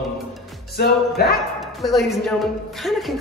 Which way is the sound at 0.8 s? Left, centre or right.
Left.